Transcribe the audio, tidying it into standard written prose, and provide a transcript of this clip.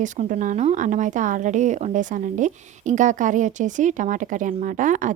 తీసుకుంటున్నాను. అన్నం అయితే ఆల్రెడీ వండేసానండి. ఇంకా కర్రీ వచ్చేసి టమాటా కర్రీ అనమాట.